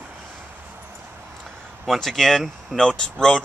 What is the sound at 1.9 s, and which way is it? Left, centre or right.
Speech, centre.